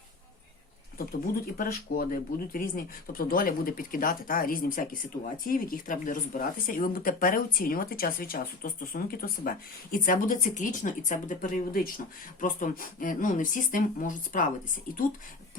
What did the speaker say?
Тобто будуть і перешкоди, будуть різні, тобто доля буде підкидати, та, різні всякі ситуації, в яких треба буде розбиратися, і ви будете переоцінювати час від часу то стосунки, то себе. І це буде циклічно, і це буде періодично. Просто ну, не всі з тим можуть справитися. І тут.